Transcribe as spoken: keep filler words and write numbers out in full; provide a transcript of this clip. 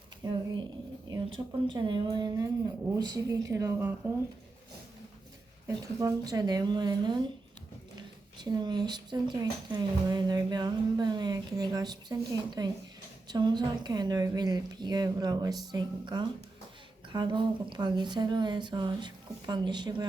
여기 이 첫 번째 네모에는 오십이 들어가고 두 번째 네모에는 지름이 십 센티미터인 원의 넓이와 한 변의 길이가 십 센티미터인 정사각형의 넓이를 비교해보라고 했으니까 가로 곱하기 세로에서 십 곱하기 십을.